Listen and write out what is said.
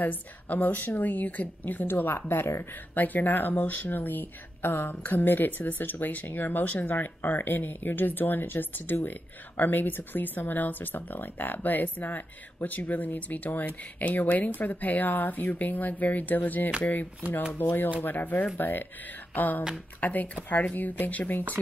Emotionally, you can do a lot better. Like, you're not emotionally committed to the situation. Your emotions aren't in it. You're just doing it just to do it, or maybe to please someone else or something like that. But it's not what you really need to be doing. And you're waiting for the payoff. You're being like very diligent, very, you know, loyal or whatever. But I think a part of you thinks you're being too